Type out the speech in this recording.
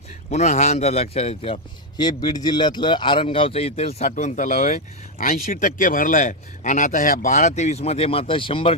म्हणून हा अंदाज लक्षात घ्यायचा. हे बीड जिल्ह्यातलं आरणगावचं इथे साठवण तलाव आहे, 80% भरला आहे आणि आता ह्या 12-23मध्ये मात्र 100.